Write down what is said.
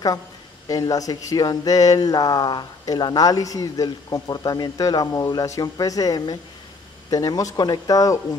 En la sección del análisis del comportamiento de la modulación PCM, tenemos conectado un